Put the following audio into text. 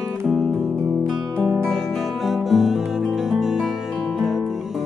Nella barca della vita.